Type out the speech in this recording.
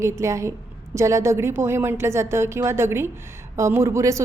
घेतले आहे, ज्याला दगडी पोहे म्हटलं जातं किंवा दगडी मुरमुरे.